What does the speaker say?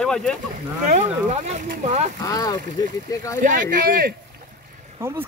Não, lá no mar. Ah, eu pensei que tinha caído aí. Cauê? Vamos.